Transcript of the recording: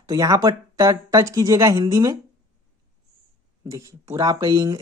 तो यहाँ पर टच कीजिएगा हिंदी में, देखिए पूरा आपका ये।